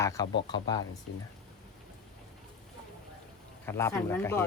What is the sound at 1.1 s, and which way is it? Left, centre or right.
Speech, left.